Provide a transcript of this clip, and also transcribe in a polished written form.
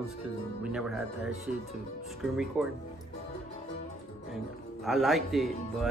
Because we never had that shit to screen record. And I liked it, but.